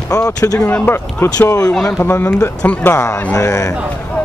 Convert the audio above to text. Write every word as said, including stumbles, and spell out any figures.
아, 최재경 왼발. 그렇죠. 이번엔 받았는데 삼 단. 네.